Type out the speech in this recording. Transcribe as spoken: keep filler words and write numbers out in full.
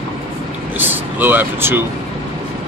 It's a little after two.